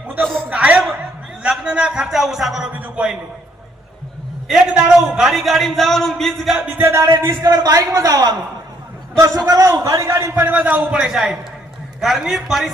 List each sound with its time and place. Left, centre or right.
0.5 s a sound: centre
1.4 s a man's voice: centre
2.7 s a man's voice: right
4.4 s a man's voice: centre
6.6 s a man's voice: right
6.8 s speech: right
7.3 s a man's voice: right
9.1 s a man's voice: right
10.3 s a man's voice: right
11.0 s a man's voice: centre